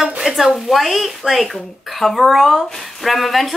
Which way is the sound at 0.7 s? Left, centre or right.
Centre.